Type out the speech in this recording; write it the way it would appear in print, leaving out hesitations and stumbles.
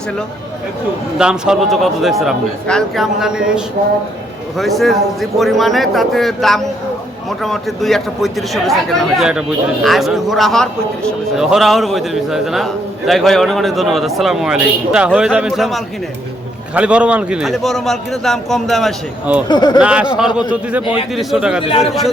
ছিল। দাম সর্বোচ্চ কত দেখছেন আপনি? কালকে আমদানি হয়েছে যে পরিমাণে, তাতে দাম মোটামুটি দুই একটা 3500 বেচা কেনা হয়েছে। একটা 3500। আজকে হোরা হওয়ার 3500 বেচা। হরাহর 35 হয়েছে না? যাই ভাই, অনেক অনেক ধন্যবাদ। আসসালামু আলাইকুম। তা হয়ে যাবে। মাল কিনে। খালি বড় মাল কিনে। খালি বড় মাল কিনে, দাম কম দাম আসে। ও না, সর্বোচ্চ দিছে 3500 টাকা দিছে।